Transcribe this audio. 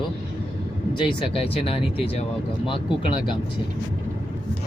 જઈ શકાય છે નાની તેજાવાવ ગામમાં. કુકણા ગામ છે.